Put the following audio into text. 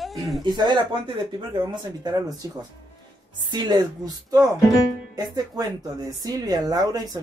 Isabela, ponte de pie porque vamos a invitar a los chicos. Si les gustó este cuento de Silvia, Laura y